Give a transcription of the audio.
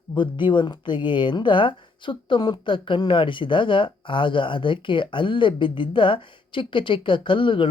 ಬುದ್ಧಿವಂತಿಕೆಯಿಂದ ಸುತ್ತಮುತ್ತ ಕಣ್ಣಾಡಿಸಿದಾಗ ಆಗ ಅದಕ್ಕೆ ಅಲ್ಲೇ ಬಿದ್ದಿದ್ದ ಚಿಕ್ಕ ಚಿಕ್ಕ ಕಲ್ಲುಗಳು.